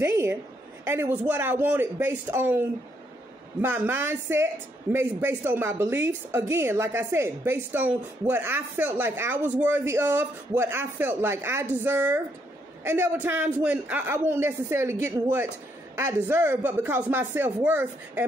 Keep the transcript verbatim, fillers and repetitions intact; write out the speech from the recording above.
Then, and it was what I wanted based on my mindset, based on my beliefs. Again, like I said, based on what I felt like I was worthy of, what I felt like I deserved. And there were times when I, I won't necessarily get what I deserve, but because my self-worth and